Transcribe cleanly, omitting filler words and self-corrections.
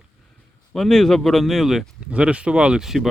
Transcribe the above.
Вони заборонили, заарештували всі.